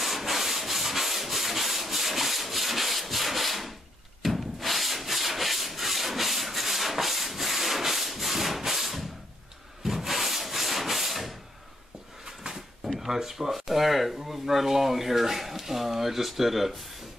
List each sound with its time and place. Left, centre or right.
0.0 s rub: centre
4.2 s wood: centre
12.3 s drawer open or close: centre
13.0 s speech: centre